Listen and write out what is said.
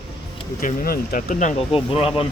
이렇게 하면은 일단 끝난 거고, 문을 한번.